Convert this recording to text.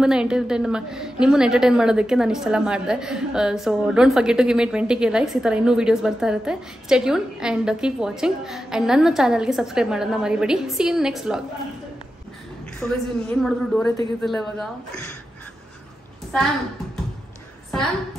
ನಿಮ್ಮನ್ನು ಎಂಟರ್ಟೈನ್ ಮಾಡೋದಕ್ಕೆ ನಾನು ಇಷ್ಟೆಲ್ಲ ಮಾಡಿದೆ. So don't forget to give me 20K likes. ಈ ಥರ ಇನ್ನೂ ವೀಡಿಯೋಸ್ ಬರ್ತಾ ಇರುತ್ತೆ. Stay tuned and keep watching. And ನನ್ನ ಚಾನಲ್ಗೆ ಸಬ್ಸ್ಕ್ರೈಬ್ ಮಾಡೋದನ್ನ ಮರಿಬೇಡಿ. See in next vlog. So guys, ಇವ್ನು ಏನು ಮಾಡಿದ್ರು ಡೋರೇ ತೆಗೀತಿಲ್ಲ ಇವಾಗ. Sam, Sam.